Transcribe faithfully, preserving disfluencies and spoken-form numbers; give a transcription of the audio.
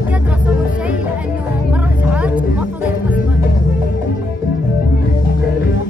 قادرة أصور شيء لأنه مرة إزعاج وما فضيت أصلا.